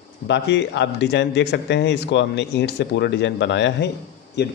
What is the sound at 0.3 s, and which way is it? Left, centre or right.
Speech, left.